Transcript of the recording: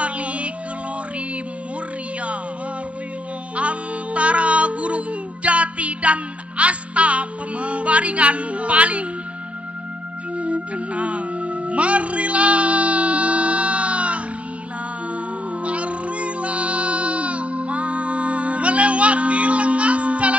Kembali Glory Muria antara Gunung Jati dan Asta Pembaringan paling tenang. Marilah, marilah, melewati lengas jalan.